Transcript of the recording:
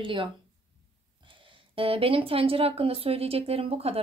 Benim tencere hakkında söyleyeceklerim bu kadar.